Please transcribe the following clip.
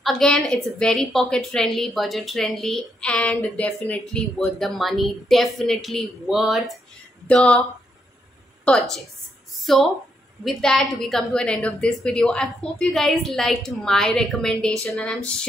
Again, it's very pocket friendly, budget friendly, and definitely worth the money, definitely worth the purchase. So with that, we come to an end of this video. I hope you guys liked my recommendation, and I'm sure